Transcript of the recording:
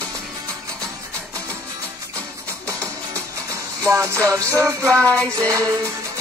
Lots of surprises.